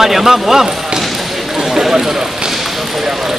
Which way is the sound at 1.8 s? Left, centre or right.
Centre.